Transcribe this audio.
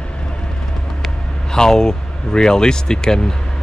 How realistic and